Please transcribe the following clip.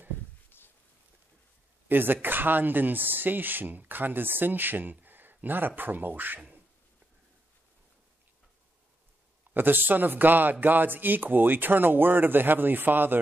Is a condescension, not a promotion. That the Son of God, God's equal, eternal Word of the Heavenly Father,